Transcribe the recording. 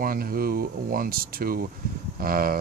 Who wants to